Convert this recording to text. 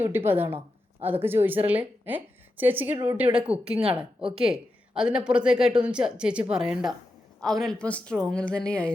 Duty ഇപ്പോൾ അതാണോ? അതൊക്കെ ചോദിച്ചറല്ലേ? ചേച്ചിക്ക് ഡ്യൂട്ടി ഇവിടെ കുക്കിംഗ് ആണ്. ഓക്കെ, അതിനപ്പുറത്തേക്കായിട്ടൊന്നും ചേച്ചി പറയണ്ട. അവനല്പം സ്ട്രോങ്ങിൽ തന്നെയായിരുന്നു.